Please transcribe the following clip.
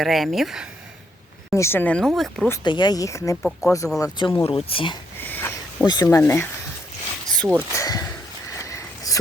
Ремів. Ніше не нових, просто я їх не показувала в цьому році. Ось у мене сорт.